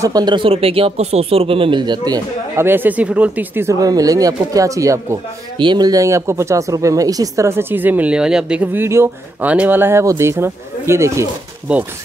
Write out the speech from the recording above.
1500 रुपये की आपको 100-100 रुपये में मिल जाती हैं। अब ऐसी ऐसी फुटबॉल 30-30 रुपये में मिलेंगे आपको। क्या चाहिए आपको, ये मिल जाएंगे आपको 50 रुपये में। इसी तरह से चीज़ें मिलने वाली। आप देखिए वीडियो आने वाला है वो देखना। ये देखिए बॉक्स।